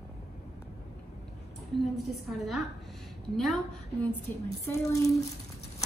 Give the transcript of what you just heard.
I'm going to discard that. Now I'm going to take my saline.